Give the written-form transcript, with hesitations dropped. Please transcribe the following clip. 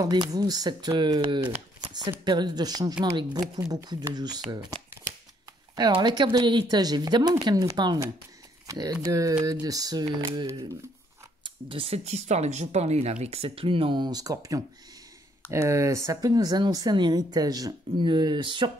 Accordez-vous cette période de changement avec beaucoup, beaucoup de douceur. Alors, la carte de l'héritage, évidemment qu'elle nous parle de cette histoire-là que je vous parlais, là, avec cette lune en scorpion. Ça peut nous annoncer un héritage, une surprise.